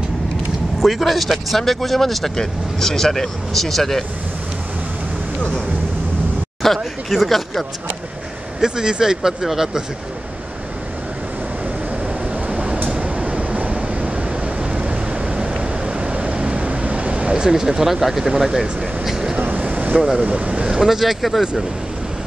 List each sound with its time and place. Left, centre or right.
0.7 s speech: centre
6.6 s speech: centre
8.5 s speech: centre
12.4 s a sound: right
14.6 s waves: right
17.3 s speech: centre
19.0 s vehicle: centre
19.3 s vehicle: right
20.2 s speech: right
20.8 s speech: centre